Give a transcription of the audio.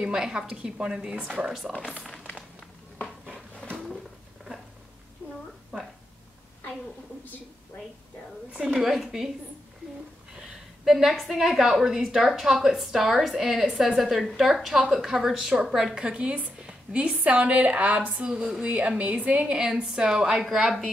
We might have to keep one of these for ourselves. What? I just like those. So you like these? The next thing I got were these dark chocolate stars, and it says that they're dark chocolate covered shortbread cookies. These sounded absolutely amazing, and so I grabbed these.